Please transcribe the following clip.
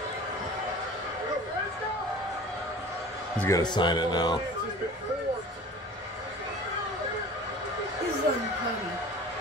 He's gonna sign it now. He's unfunny.